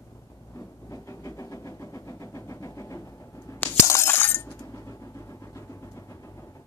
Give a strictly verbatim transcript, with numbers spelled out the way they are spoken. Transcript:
(no speech)